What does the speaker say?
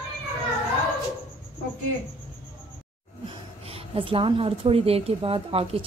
Okay. Azlan हर थोड़ी देर के बाद आके।